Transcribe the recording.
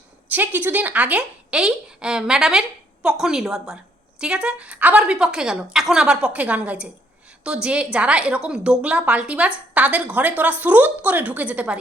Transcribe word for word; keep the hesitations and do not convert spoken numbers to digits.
সে কিছুদিন আগে এই ম্যাডামের পক্ষ নিল একবার, ঠিক আছে, আবার বিপক্ষে গেল, এখন আবার পক্ষে গান গাইছে। তো যে যারা এরকম দোগলা পাল্টিবাজ, তাদের ঘরে তোরা সুরুত করে ঢুকে যেতে পারিস।